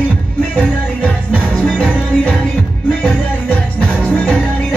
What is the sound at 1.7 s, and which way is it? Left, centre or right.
Music, left.